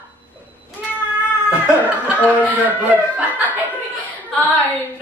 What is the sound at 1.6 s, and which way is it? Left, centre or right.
Chuckle, left.